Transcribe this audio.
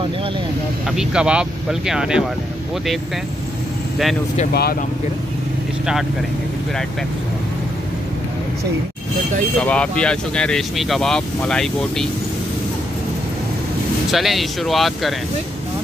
आने वाले हैं। अभी कबाब बल्कि आने वाले हैं, वो देखते हैं, then उसके बाद हम फिर स्टार्ट करेंगे। Will be right back. सही। कबाब भी आ चुके हैं, रेशमी कबाब, मलाई बोटी। चलें जी शुरुआत करें।